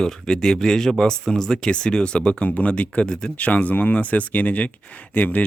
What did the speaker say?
Ve debriyaja bastığınızda kesiliyorsa, bakın buna dikkat edin. Şanzımandan ses gelecek. Debriyaj.